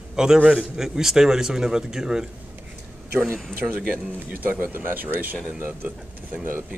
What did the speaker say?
Oh, they're ready. We stay ready so we never have to get ready. Jordan, in terms of getting, you talk about the maturation and the thing that the